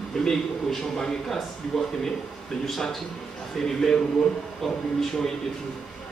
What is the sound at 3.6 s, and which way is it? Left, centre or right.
A man's voice, centre.